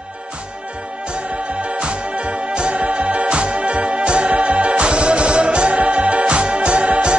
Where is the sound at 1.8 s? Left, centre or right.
Right.